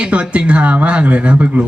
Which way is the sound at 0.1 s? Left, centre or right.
Right.